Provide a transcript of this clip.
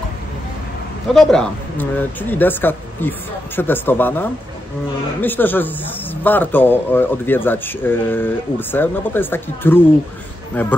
No dobra, czyli deska TIF przetestowana. Myślę, że warto odwiedzać Ursę, no bo to jest taki true.